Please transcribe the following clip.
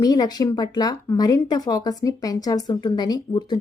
మీ లక్ష్యం పట్ల మరింత ఫోకస్ని పెంచాల్సి ఉంటుందని.